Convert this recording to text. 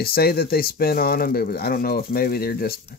They say that they spin on them, but I don't know if maybe they're just